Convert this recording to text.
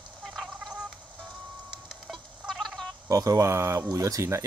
哦，佢話匯咗錢啦。